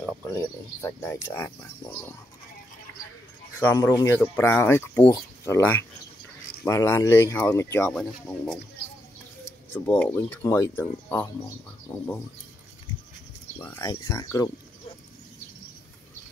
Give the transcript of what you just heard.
ឡុកកលៀតនេះសាច់ដែកស្អាតបាទបងបងសំរុំយកទៅប្រើឲ្យខ្ពស់ស្រឡះបាទឡានលេងហើយមកចប់ហើយណាបងបងសបកវិញថ្មីទាំងអស់ហ្មងបាទបងបងបាទឯកសារគ្រប់។